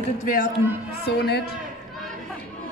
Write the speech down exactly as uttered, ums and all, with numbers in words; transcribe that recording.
Werden, so nicht.